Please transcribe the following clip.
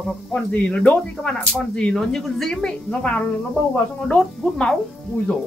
Con gì nó đốt ý các bạn ạ, con gì nó như con dĩm ấy, nó vào nó bâu vào xong nó đốt hút máu. Ui dồi.